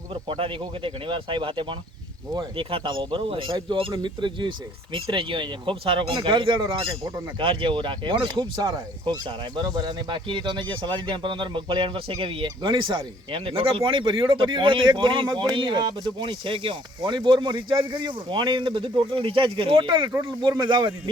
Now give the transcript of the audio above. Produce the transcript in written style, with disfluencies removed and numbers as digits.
ઉપર ફોટા દેખો કે તે ઘણીવાર સાહેબ હાથે પણ હોય દેખાતા હો, બરોબર? સાહેબ તો આપણે મિત્ર જે છે. મિત્ર જીવ છે, ખૂબ સારો કામ કરે. અને ઘર જેડો રાખે, ખોટો ના. ઘર જેવું રાખે એમ ને? માણસ ખૂબ સારા છે. ખૂબ સારા છે, બરોબર. અને બાકી તને જે સલાહ દીધી એના પર અંદર મગફળી વર્ષે કેવી છે? ઘણી સારી. એમને નકર પાણી ભર્યો ભર્યો તો પાણી એક દોણો મગફળી નહીં. આ બધું પાણી છે ક્યાં? પાણી બોરમાં રિચાર્જ કરીએ. પાણી અંદર બધું ટોટલ રિચાર્જ કર્યું છે. ટોટલ ટોટલ બોરમાં જવા દીધું.